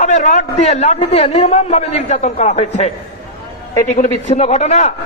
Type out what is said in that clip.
Rod দিয়ে, লাঠি দিয়ে নির্মমভাবে নির্যাতন করা হয়েছে। এটি কোনো বিচ্ছিন্ন ঘটনা?